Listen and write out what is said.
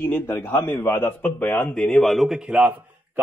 ने दरगाह में विवादास्पद बयान देने वालों के खिलाफ।